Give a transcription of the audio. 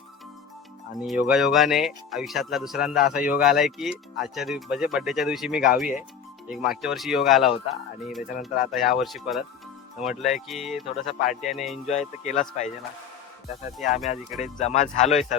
आणि योगायोगाने आयुष्यातला दुसऱ्यांदा असा योग आलाय की आजच्या दिवस म्हणजे बड्डेच्या दिवशी मी गावी आहे. एक मागच्या वर्षी योग आला होता आणि त्याच्यानंतर आता ह्या वर्षी परत. तर म्हटलंय की थोडंसं पार्टी आणि एन्जॉय तर केलाच पाहिजे ना, त्यासाठी आम्ही आज इकडे जमा झालोय.